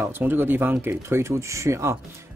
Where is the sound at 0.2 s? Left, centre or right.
Right.